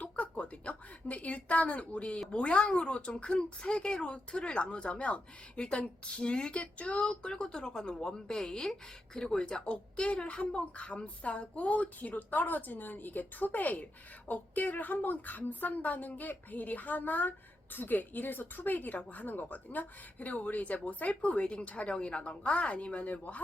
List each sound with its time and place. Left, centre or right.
0.0 s a sound: left
0.7 s a woman's voice: left
7.1 s a woman's voice: left
9.6 s a woman's voice: left